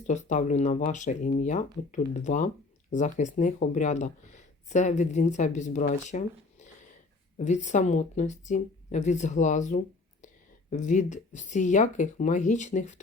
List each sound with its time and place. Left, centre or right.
0.1 s speech: left